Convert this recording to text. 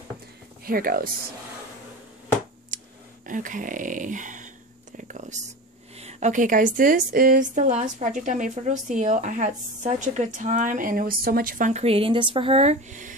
Here goes. Okay, there it goes. Okay, guys, this is the last project I made for Rocio. I had such a good time, and it was so much fun creating this for her.